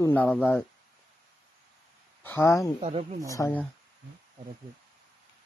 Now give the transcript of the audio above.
တူၢ်နးလိာ်သး ဖးဆါညါ.